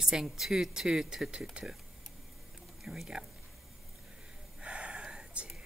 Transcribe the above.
Saying 2, 2, 2, 2, 2. Here we go. 2.